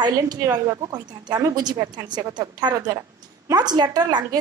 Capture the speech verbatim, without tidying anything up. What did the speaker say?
Silently ରହିବାକୁ କହିଥାନ୍ତି। ଆମେ ବୁଝିପାରିଥାନ୍ତି ସେ କଥାକୁ ଠାର ଦ୍ୱାରା। Much later language.